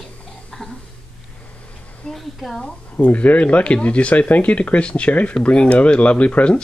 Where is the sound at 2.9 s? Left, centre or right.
Left.